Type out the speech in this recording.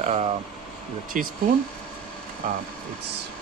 With a teaspoon. It's